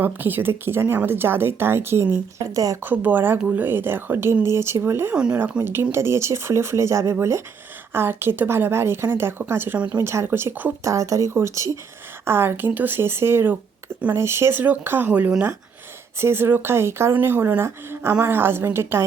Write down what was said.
সব কিছুতে কী জানি আমাদের যা দেয় তাই খেয়ে নিই। আর দেখো বড়াগুলো, এ দেখো ডিম দিয়েছি বলে অন্য রকমের ডিমটা দিয়েছি ফুলে ফুলে যাবে বলে, আর খেতে ভালো হবে। আর এখানে দেখো কাঁচা টমেটো আমি ঝাল করছি, খুব তাড়াতাড়ি করছি। আর কিন্তু শেষে মানে শেষ রক্ষা হলো না। শেষ রক্ষা এই কারণে হলো না, আমার হাজব্যান্ডের টাইম।